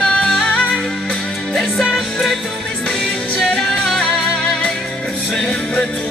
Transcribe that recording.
Per sempre tu mi stringerai. Per sempre tu.